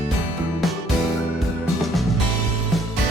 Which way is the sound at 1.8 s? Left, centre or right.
Centre.